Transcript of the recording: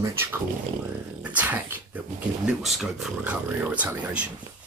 Symmetrical attack that will give little scope for recovery or retaliation.